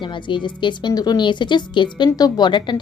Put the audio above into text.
আজকে এই যে স্কেচ পেন দুটো নিয়ে এসেছে, স্কেচ পেন তো বর্ডারটা।